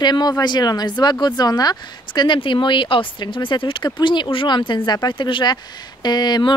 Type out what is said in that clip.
Kremowa zieloność, złagodzona względem tej mojej ostrej. Natomiast ja troszeczkę później użyłam ten zapach, także